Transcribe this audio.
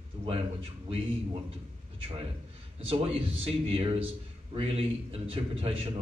the way in which we want to portray it. And so what you see there is really an interpretation.